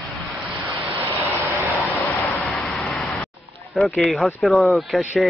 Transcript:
Okay, Hospital Cache.